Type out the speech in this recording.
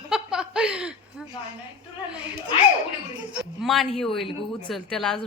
मान ही होईल गं, उचल त्याला अजून.